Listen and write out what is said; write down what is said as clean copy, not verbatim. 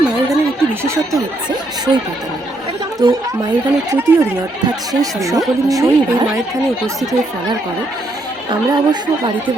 মায়ের গানের একটি বিশেষত্ব হচ্ছে সই পাতানো। তো মায়ের গানের তৃতীয় দিন অর্থাৎ শেষ সকলে মিলে এই মায়ের থানে উপস্থিত হয়ে ফলার করে। আমরা অবশ্য বাড়িতে।